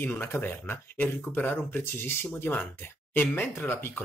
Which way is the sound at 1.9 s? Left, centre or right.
Left.